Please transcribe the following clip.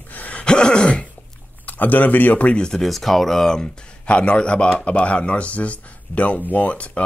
I've done a video previous to this called about how narcissists don't want